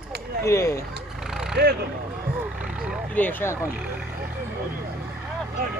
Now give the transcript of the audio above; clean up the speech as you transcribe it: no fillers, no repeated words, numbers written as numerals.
Ide. Ide još jedan konj.